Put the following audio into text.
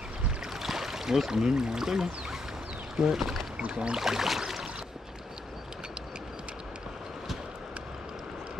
Ouais, c'est le même taille, hein. Ouais.